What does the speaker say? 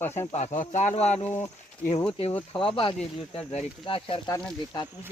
પછી પાછો ચાલવાનું એવું તેવું થવા બાદી રહ્યું. ત્યારે જરીક આ સરકારને દેખાતું.